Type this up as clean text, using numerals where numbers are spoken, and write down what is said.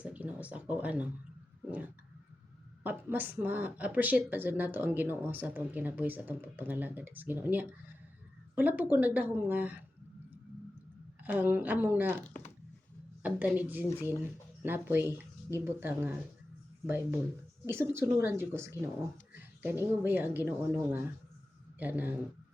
Sa Ginoo sa ako ano nga mas ma-appreciate pa jud nato ang Ginoo sa atong kinabuhi, sa atong pagpangalagad sa Ginoo niya. Wala po ko nagdahom nga ang among na abta ni Jinjin napoy gibutang nga Bible. Gisunod-sunuran jud ko sa Ginoo. Kay ingon baya ang Ginoo no nga kanang.